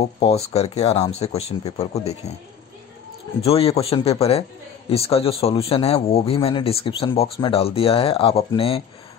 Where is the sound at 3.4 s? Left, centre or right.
Left.